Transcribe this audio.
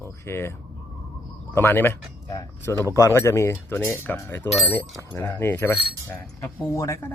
โอเค ประมาณนี้ไหม ใช่ ส่วนอุปกรณ์ก็จะมีตัวนี้กับไอตัวนี้นะนี่ใช่ไหม ใช่ตะปูอะไรก็ได้